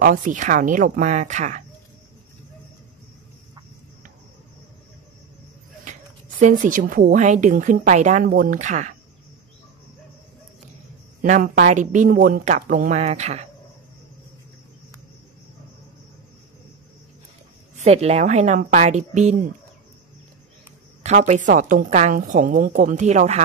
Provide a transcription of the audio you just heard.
เอาสีขาวนี้หลบมาค่ะ เส้นสีชมพูให้ดึงขึ้นไปด้านบนค่ะ นำปลายริบบิ้นวนกลับลงมาค่ะ เสร็จแล้วให้นำปลายริบบิ้น เข้าไปสอดตรงกลางของวงกลมที่เราท